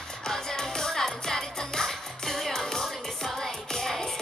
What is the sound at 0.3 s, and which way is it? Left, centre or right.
Music, centre.